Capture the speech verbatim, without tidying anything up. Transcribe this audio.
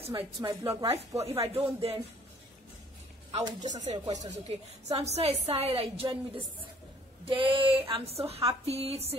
To my to my blog, right? But if I don't, then I will just answer your questions, okay? So I'm so excited that you joined me this day. I'm so happy to.